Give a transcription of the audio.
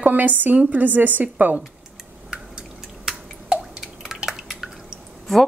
Como é simples esse pão. Vou